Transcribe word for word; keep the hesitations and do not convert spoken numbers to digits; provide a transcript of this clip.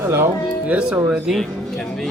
Hello. Yes, already. Can we?